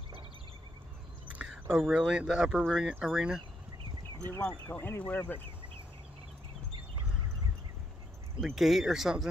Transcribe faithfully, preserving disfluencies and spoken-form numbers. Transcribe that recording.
Oh, really? The upper arena? He won't go anywhere but the gate or something.